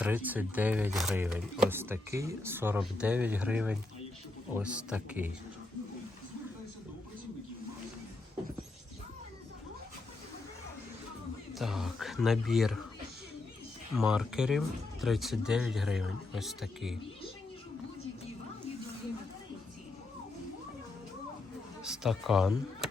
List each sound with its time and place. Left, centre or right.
0.0 s speech: centre
11.5 s speech: centre
13.9 s speech: centre
21.8 s speech: centre